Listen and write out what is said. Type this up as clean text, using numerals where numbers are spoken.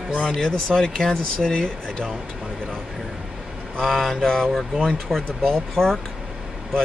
We're on the other side of Kansas City. I don't want to get off here. And we're going toward the ballpark. But